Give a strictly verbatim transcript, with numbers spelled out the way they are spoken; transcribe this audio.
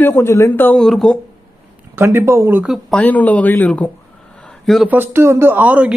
கொஞ்சம் லென்த்தாகவும் இருக்கும், கண்டிப்பாக உங்களுக்கு பயனுள்ள வகையில் இருக்கும். இதில் ஃபஸ்ட்டு வந்து ஆரோக்கிய.